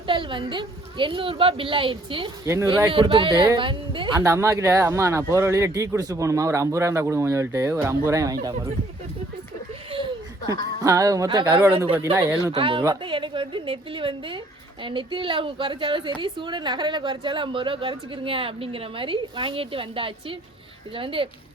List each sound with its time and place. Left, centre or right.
0.1 s a woman's voice: centre
9.9 s a sound: centre
10.8 s a woman's voice: centre